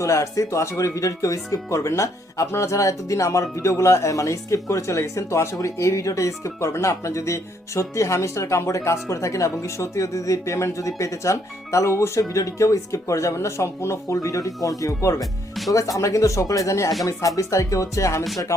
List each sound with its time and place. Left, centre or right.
0.0 s speech: left
15.2 s music: centre
15.7 s speech: left